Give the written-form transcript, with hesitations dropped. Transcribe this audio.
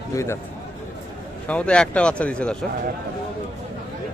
দুই দাঁত। সম্ভবত একটা বাচ্চা দিচ্ছে দর্শক।